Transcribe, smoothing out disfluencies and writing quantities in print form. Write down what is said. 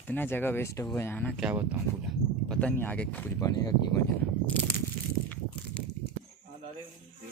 इतना जगह वेस्ट हुआ यहाँ ना, क्या बताऊँ पूरा पता नहीं आगे कुछ बनेगा कि बनेगा।